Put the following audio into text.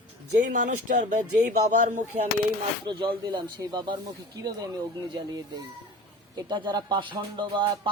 যেই মানুষটার বা যেই বাবার মুখে আমি এই মাত্র জল দিলাম, সেই বাবার মুখে কিভাবে আমি অগ্নি জ্বালিয়ে দেই? এটা যারা পাষণ্ড বা।